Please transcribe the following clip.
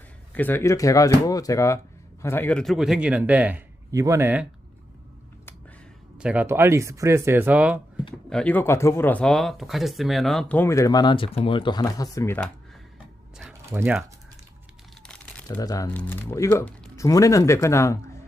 그래서 이렇게 해가지고 제가 항상 이거를 들고 다니는데, 이번에 제가 또 알리익스프레스에서 이것과 더불어서 또 같이 쓰면은 도움이 될 만한 제품을 또 하나 샀습니다. 자, 뭐냐? 짜자잔. 뭐 이거 주문했는데 그냥